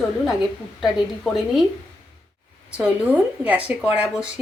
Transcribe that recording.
চলুন আগে পুরটা রেডি করে নিই। চলুন গ্যাসে কড়া বসিয়ে।